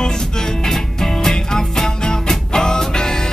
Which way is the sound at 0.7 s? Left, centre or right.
Centre.